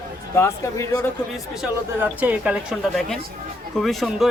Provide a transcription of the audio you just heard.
তো আজকে ভিডিওটা খুবই স্পেশাল হতে যাচ্ছে। এই কালেকশনটা দেখেন, খুবই সুন্দর।